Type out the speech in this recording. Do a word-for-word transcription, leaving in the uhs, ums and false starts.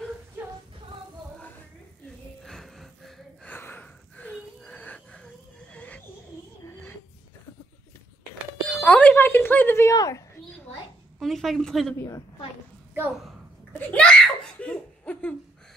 Just come over here. Only if I can play the V R. What? Only if I can play the V R. Fine. Go. No!